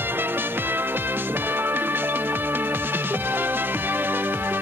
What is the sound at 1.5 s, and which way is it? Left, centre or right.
Music, right.